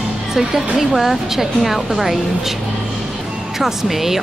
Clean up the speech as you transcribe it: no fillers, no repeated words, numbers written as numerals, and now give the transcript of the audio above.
So definitely worth checking out the range. Trust me,